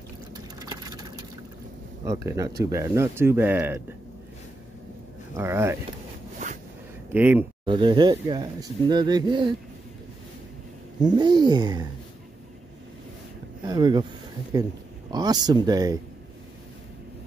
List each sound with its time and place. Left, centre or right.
0.6 s vehicle: centre
2.0 s speech: centre
5.3 s speech: centre
7.1 s speech: centre
7.6 s speech: centre
11.0 s speech: centre
13.7 s speech: centre